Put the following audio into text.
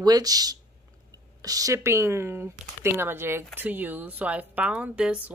Which shipping thingamajig to use. So I found this